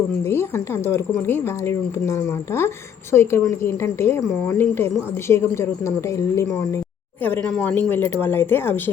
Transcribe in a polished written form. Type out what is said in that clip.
ఉంది, అంటే అంతవరకు మనకి వ్యాలిడ్ ఉంటుందన్నమాట. సో ఇక్కడ మనకి ఏంటంటే మార్నింగ్ టైము అభిషేకం జరుగుతుంది అనమాట. ఎర్లీ మార్నింగ్ ఎవరైనా మార్నింగ్ వెళ్ళేట వాళ్ళు అయితే అభిషేకం.